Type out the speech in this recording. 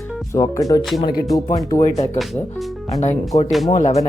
So ఒక్కటి వచ్చి మనకి 2.28 acres and ఇంకోటి ఏమో 11.